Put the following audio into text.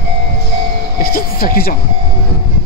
一つ先じゃん。